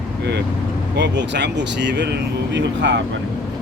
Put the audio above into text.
เออพอบวก3บวก4ไปบ่มีคุณค่าปานนี้.